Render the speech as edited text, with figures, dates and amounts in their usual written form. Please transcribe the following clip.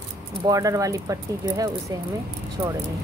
Border वाली पट्टी जो है उसे हमें छोड़नी है।